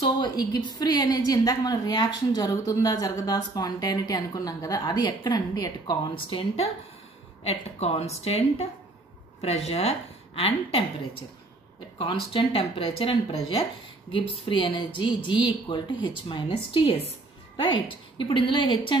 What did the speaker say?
So ఈ Gibbs free energy ఇందాక మనం రియాక్షన్ జరుగుతుందా జరగదా స్పాంటానిటీ అనుకున్నాం కదా, అది ఎక్కడండి? At constant pressure and temperature. At constant temperature and pressure Gibbs free energy G equal to H minus TS, right? ఇప్పుడు ఇందులో హెచ్.